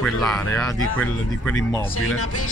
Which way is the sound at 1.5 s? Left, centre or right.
Left.